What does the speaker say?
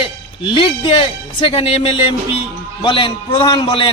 Lead দিয়ে সেখানে MLA, MP বলেন, প্রধান বলেন।